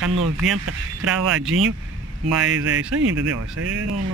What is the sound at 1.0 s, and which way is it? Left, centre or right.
Speech, right.